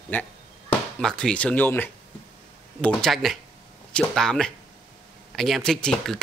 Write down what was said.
Đấy, mạc thủy xương nhôm này, 4 trách này, 1,8 triệu này. Anh em thích thì cứ.